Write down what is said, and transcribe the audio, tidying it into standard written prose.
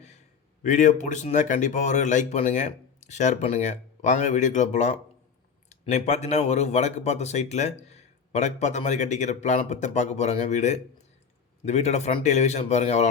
Video பிடிச்சிருந்தா கண்டிப்பாக ஒரு லைக் பண்ணுங்கள், ஷேர் பண்ணுங்கள். வாங்க வீடியோக்குள்ளே போகலாம். இன்றைக்கி பார்த்தீங்கன்னா ஒரு வடக்கு பார்த்த சைட்டில் வடக்கு பார்த்த மாதிரி கட்டிக்கிற பிளானை பற்றி தான் பார்க்க போகிறாங்க வீடு. இந்த வீட்டோட ஃப்ரண்ட் எலிவேஷன் பாருங்கள், அவ்வளோ.